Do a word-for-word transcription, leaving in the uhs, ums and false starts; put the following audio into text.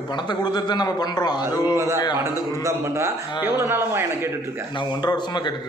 பணத்தை கொடுத்துட்டு தான் நம்ம பண்றோம். அது உண்மைதான், பணத்தை கொடுத்து தான் பண்றான். எவ்வளவு நாளமா என்ன கேட்டுட்டு இருக்கேன்? நான் ஒன்றரை வருஷமா கேட்டுட்டு.